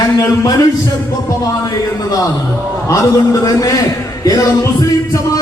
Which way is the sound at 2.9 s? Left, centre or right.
Left.